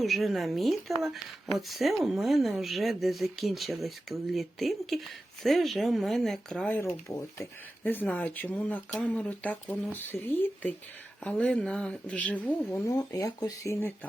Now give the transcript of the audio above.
Вже намітила, оце у мене вже де закінчились клітинки, це вже у мене край роботи. Не знаю, чому на камеру так воно світить, але вживу воно якось і не так.